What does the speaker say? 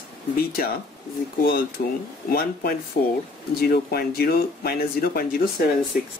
Beta is equal to 1.4 0.0 minus 0.076.